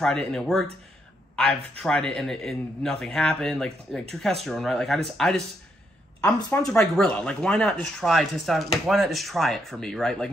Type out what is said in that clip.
Tried it and it worked. I've tried it and nothing happened. Like Turkesterone, right? Like I'm sponsored by Gorilla. Like, why not just try testosterone? Like, why not just try it for me, right? Like,